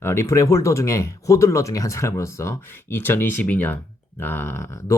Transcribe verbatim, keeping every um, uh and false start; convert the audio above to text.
어, 리플의 holder 중에, hodler 중에 한 사람으로서 이천이십이 년 아, 도.